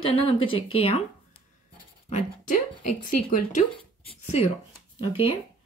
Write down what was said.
തന്നെ നമുക്ക് ചെക്ക് ചെയ്യാം at x equal to 0. Okay.